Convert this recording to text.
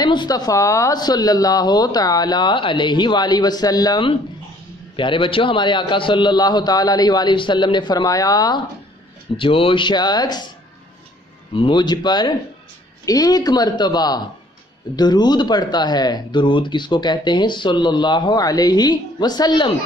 मुस्तफ़ा सल्लल्लाहु ताला अलैहि वसल्लम। प्यारे बच्चों, हमारे आका सल्लल्लाहु ताला अलैहि वसल्लम ने फरमाया, जो शख्स मुझ पर एक मर्तबा दरूद पढ़ता है, दरूद किसको कहते हैं? सल्लल्लाहु अलैहि वसल्लम।